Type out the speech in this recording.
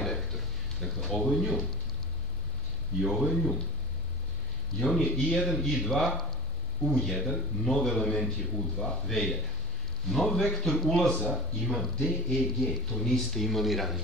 Vektor. Dakle, ovo je nju. I ovo je nju. I on je I1, I2, U1, nov element je U2, V1. Nov vektor ulaza ima DEG, to niste imali ranije.